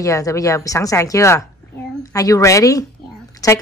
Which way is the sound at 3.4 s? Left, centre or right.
Centre.